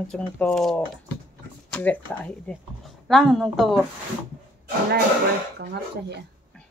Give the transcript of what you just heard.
Chung to vet ta hi de. Lang nung to. Lai ko ka ngap cha hi.